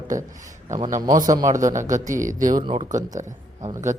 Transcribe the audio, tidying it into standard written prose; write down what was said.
ನಮ್ಮನ್ನು ಮೋಸ ಮಾಡಿದವನ ಗತಿ ದೇವ್ರು ನೋಡ್ಕೊತಾರೆ, ಅವನ ಗತಿ.